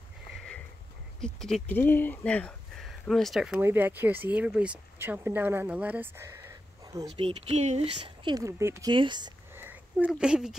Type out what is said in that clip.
Now, I'm going to start from way back here. See, everybody's chomping down on the lettuce. Those baby goose. Okay, little baby goose. Little baby